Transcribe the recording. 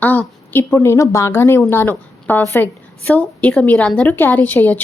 ఇప్పుడు నేను బాగానే ఉన్నాను. పర్ఫెక్ట్. సో ఇక మీరందరూ క్యారీ చేయొచ్చు.